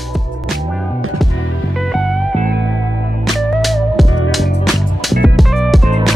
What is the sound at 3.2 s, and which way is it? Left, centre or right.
Music, centre.